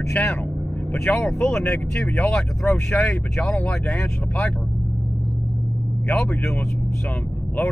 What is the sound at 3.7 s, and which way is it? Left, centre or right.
Speech, centre.